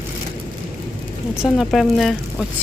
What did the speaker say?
Це, напевне, оці.